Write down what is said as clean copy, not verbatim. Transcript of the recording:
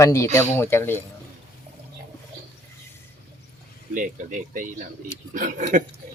ฝันดีแต่บ่ฮู้จักเลขเนาะ เลขก็เลขแต่อีน้ำทิพย์